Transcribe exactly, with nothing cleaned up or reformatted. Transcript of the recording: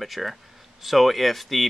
Temperature. So if the